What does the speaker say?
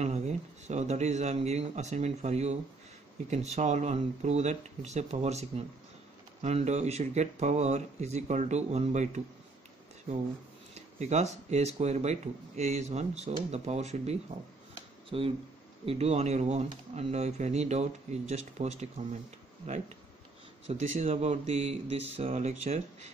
Again, so that is I'm giving assignment for you. You can solve and prove that it's a power signal, and you should get power is equal to 1 by 2. So because a square by 2, a is 1, so the power should be half. So you do on your own, and if you have any doubt, you just post a comment, right? So this is about this lecture.